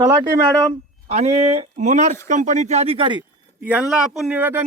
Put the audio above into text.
तलाठी मॅडम आणि मोनार्च कंपनीचे अधिकारी यांना आपण निवेदन.